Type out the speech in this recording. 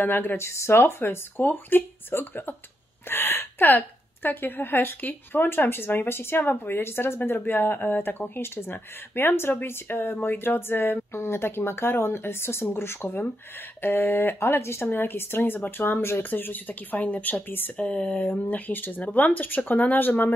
Nagrać sofy z kuchni, z ogrodu. Tak, takie heheszki. Połączyłam się z Wami, właśnie chciałam Wam powiedzieć, że zaraz będę robiła taką chińszczyznę. Miałam zrobić, moi drodzy, taki makaron z sosem gruszkowym, ale gdzieś tam na jakiejś stronie zobaczyłam, że ktoś wrzucił taki fajny przepis na chińszczyznę. Bo byłam też przekonana, że mamy